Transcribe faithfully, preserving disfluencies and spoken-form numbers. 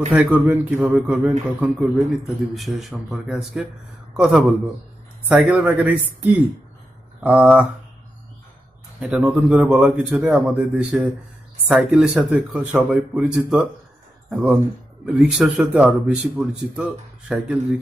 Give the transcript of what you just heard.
কোথায় করবেন, কিভাবে করবেন, কখন করবেন ইত্যাদি বিষয় সম্পর্কে আজকে কথা বলবো। সাইকেলের মেকানিক্স কি, এটা নতুন করে বলার কিছু নেই। আমাদের দেশে সাইকেলের সাথে সবাই পরিচিত এবং রিক্সার সাথে আরো বেশি পরিচিত। সাইকেল।